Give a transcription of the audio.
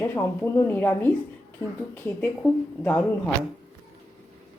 এটা সম্পূর্ণ নিরামিষ, কিন্তু খেতে খুব দারুণ হয়।